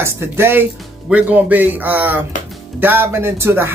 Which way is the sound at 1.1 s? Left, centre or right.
Right.